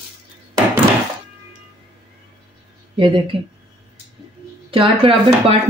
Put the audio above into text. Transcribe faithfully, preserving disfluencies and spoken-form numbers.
ये देखें, चार बराबर पार्ट।